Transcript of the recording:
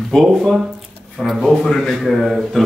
Vanuit boven run ik.